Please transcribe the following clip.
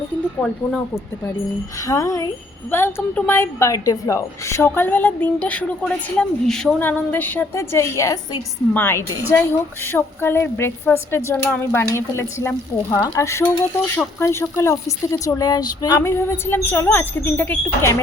কিন্তু কল্পনাও করতে পারিনি। Hi, welcome to my birthday vlog. সকালবেলার দিনটা শুরু করেছিলাম ভীষণ আনন্দের সাথে যে yes, it's my day. যাই হোক, সকালের ব্রেকফাস্টের জন্য আমি বানিয়ে ফেলেছিলাম পোহা। আর সৌগত সকাল সকাল অফিস থেকে চলে আসবে। আমি ভেবেছিলাম চলো আজকের দিনটাকে একটু ক্যামেরা।